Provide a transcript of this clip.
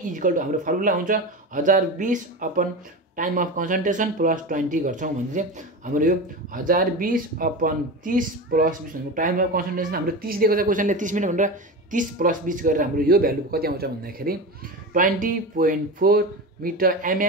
Equal to हाम्रो formula हुन्छ 1020 upon time of concentration plus 20 गर्छौँ भने चाहिँ हाम्रो यो 1020 अपन 30 प्लस 20 भनेको time of concentration हाम्रो 30 दिएको छ क्वेसनले, 30 मिनट भनेर 30 प्लस 20 गरेर हाम्रो यो भ्यालु कति आउँछ भन्दाखेरि 20.4 मिटर।